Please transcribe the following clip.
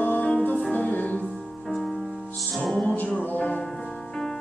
Of the faith, soldier of.